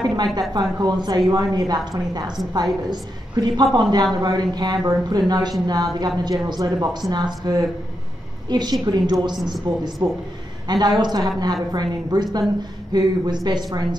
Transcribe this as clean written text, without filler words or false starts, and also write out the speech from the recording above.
To make that phone call and say, you owe me about 20,000 favours. Could you pop on down the road in Canberra and put a note in the Governor-General's letterbox and ask her if she could endorse and support this book? And I also happen to have a friend in Brisbane who was best friends